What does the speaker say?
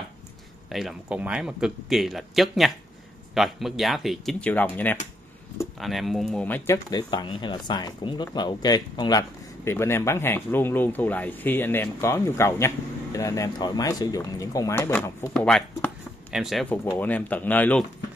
Đây là một con máy mà cực kỳ là chất nha. Rồi mức giá thì 9 triệu đồng nha anh em. Anh em muốn mua máy chất để tặng hay là xài cũng rất là ok, ngon lành. Thì bên em bán hàng luôn luôn thu lại khi anh em có nhu cầu nha. Cho nên anh em thoải mái sử dụng những con máy bên Hồng Phúc Mobile. Em sẽ phục vụ anh em tận nơi luôn.